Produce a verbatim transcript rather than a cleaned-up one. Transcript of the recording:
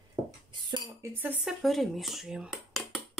Все, і це все перемішуємо.